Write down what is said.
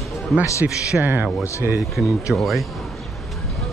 Massive showers here you can enjoy.